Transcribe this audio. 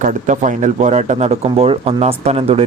കടുത്ത ഫൈനൽ പോരാട്ടം നടക്കുമ്പോൾ ഒന്നാം സ്ഥാനം.